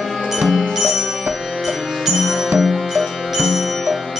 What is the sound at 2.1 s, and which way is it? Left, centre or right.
Music, centre.